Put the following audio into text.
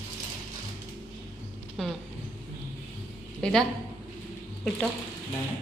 ഇതാ ഇട്ടോ.